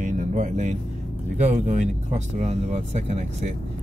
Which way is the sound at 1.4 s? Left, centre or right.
Right.